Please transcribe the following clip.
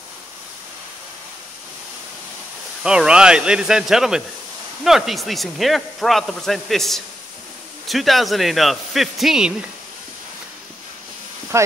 All right, ladies and gentlemen, Northeast Leasing here, proud to present this 2015